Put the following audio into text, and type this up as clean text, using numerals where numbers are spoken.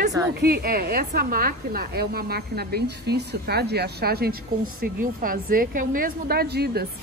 Mesmo que essa máquina é uma máquina bem difícil, tá? De achar, a gente conseguiu fazer, que é o mesmo da Adidas.